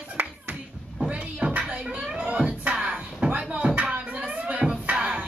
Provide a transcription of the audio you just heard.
Radio play me all the time. Write my own rhymes and I swear I'm fine.